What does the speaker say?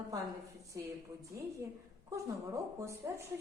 На пам'ять цієї події кожного року освячують.